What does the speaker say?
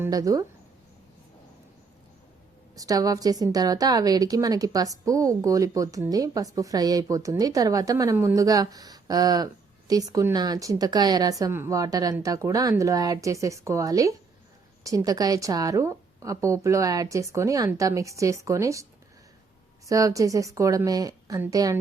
ఉండదు. Stove off చేసిన తర్వాత ఆ వేడికి మనకి పసుపు గోలిపోతుంది, పసుపు ఫ్రై అయిపోతుంది. తర్వాత మనం ముందుగా తీసుకున్న చింతకాయ రసం వాటర్ అంతా కూడా అందులో యాడ్ చేసేసుకోవాలి. చింతకాయ చారు ఆ పోపులో యాడ్ చేసుకొని అంతా మిక్స్ చేసుకొని సర్వ్ చేసేసుకోవడమే, అంతే అండి.